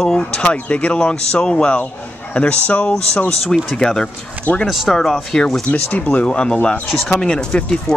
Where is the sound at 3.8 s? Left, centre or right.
Centre.